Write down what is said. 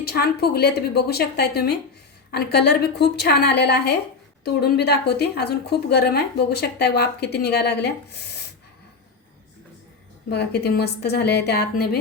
छान फुगले बी बघू शकताय तुम्ही आणि कलर बी खूप छान आलेला आहे. तोडून बी दाखवते, अजून खूप गरम आहे. बघू शकताय वाफ किती निघायला लागल्या. बघा किती मस्त झाले आहे ते आतने बी.